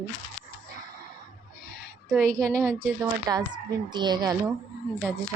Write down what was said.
তো এইখানে হচ্ছে তোমার ডাস্টবিন দিয়ে গেল, যাতে।